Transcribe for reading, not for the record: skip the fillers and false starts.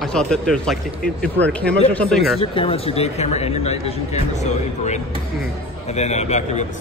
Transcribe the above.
I saw that there's like infrared cameras or something. So this is your camera, it's your day camera and your night vision camera, so infrared. And then back here we have the